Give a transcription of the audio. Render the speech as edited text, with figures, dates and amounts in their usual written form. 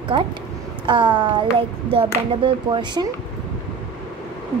Cut like the bendable portion.